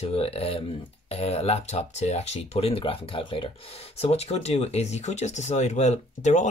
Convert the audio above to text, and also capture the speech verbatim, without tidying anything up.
To a, um, a laptop to actually put in the graphing calculator. So what you could do is you could just decide, well, they're all